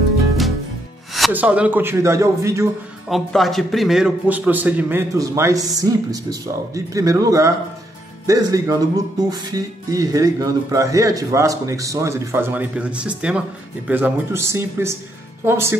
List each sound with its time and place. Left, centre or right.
1.1 s a man's voice: centre
3.1 s a man's voice: centre